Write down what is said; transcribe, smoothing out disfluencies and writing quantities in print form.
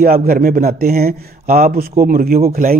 आप घर में बनाते हैं, आप उसको मुर्गियों को खिलाएंगे।